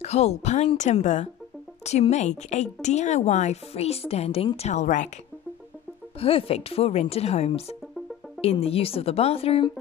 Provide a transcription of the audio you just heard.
Coal pine timber to make a DIY freestanding towel rack. Perfect for rented homes. In the use of the bathroom.